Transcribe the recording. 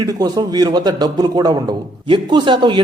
కోసం వీరి వద్ద డబ్బులు కూడా ఉండవు. ఎక్కువ శాతం.